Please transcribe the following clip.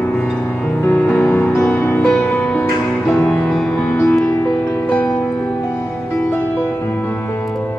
(no speech)